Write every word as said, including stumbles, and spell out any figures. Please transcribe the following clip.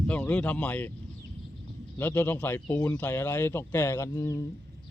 ต้องรื้อทำใหม่ แล้วจะต้องใส่ปูนใส่อะไรต้องแก้กัน